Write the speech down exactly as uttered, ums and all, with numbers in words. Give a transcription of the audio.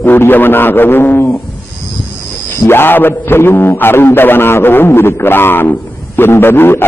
கூடியவனாகவும் யாவற்றையும் அறிந்தவனாகவும் இருக்கிறான் என்பது.